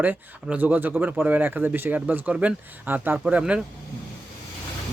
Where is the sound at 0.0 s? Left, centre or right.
Right.